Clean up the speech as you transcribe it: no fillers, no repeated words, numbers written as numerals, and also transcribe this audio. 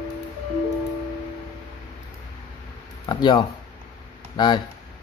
Bắt vô. Đây.